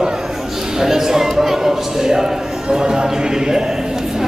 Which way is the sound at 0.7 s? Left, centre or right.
Centre.